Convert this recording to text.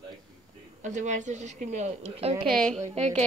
Otherwise, they're just gonna be like looking at us like Okay.